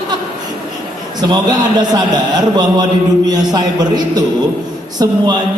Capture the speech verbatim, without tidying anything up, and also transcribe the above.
Semoga Anda sadar bahwa di dunia cyber itu semuanya.